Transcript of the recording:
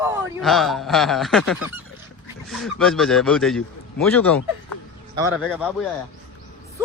હા, બસ બસ, હવે બહુ થઈ ગયું. હું શું કહું, અમારા ભેગા બાબુ આયા.